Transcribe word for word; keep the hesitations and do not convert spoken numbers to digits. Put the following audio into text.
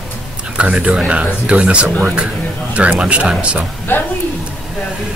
I'm kind of doing uh, doing this at work during lunchtime, so.